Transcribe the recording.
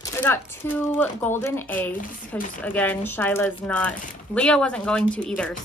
I got 2 golden eggs because again, Shyla's not, Leah wasn't going to either.